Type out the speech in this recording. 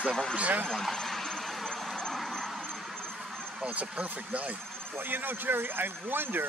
I've ever seen one. Well, it's a perfect night. Well, you know, Jerry, I wonder.